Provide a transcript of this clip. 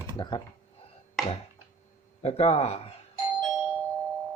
นะครับ นะ แล้วก็